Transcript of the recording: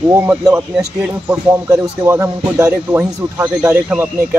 वो मतलब अपने स्टेट में परफॉर्म करें, उसके बाद हम उनको डायरेक्ट वहीं से उठा के डायरेक्ट हम अपने।